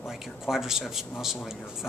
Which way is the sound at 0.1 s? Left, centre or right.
Centre.